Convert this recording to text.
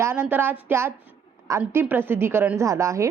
त्यानंतर आज त्याच अंतिम प्रसिद्धीकरण झालं आहे.